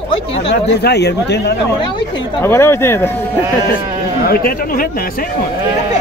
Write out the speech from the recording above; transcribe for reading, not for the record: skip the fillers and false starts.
80 agora. Aí, não tem nada. Agora é 80. Agora é 80. 80 não vende não, é 100 conto.